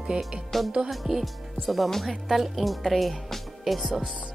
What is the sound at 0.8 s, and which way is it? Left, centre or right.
Speech, centre.